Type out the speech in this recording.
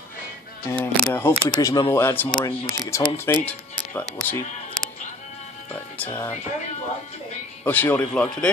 And hopefully Crazy Mama will add some more in when she gets home tonight, but we'll see. But oh, she already vlogged today?